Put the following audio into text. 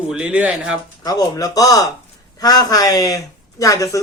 เรื่อยๆนะครับ ครับผมแล้วก็ถ้าใคร อยากจะซื้อ